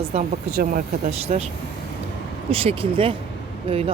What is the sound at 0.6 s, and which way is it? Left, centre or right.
Speech, right.